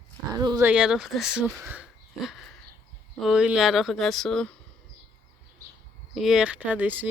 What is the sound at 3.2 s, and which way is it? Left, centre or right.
Speech, centre.